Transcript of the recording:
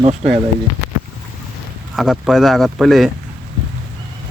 নষ্ট হয়ে যায়, যে আঘাত পায় যায়, আঘাত পেলে।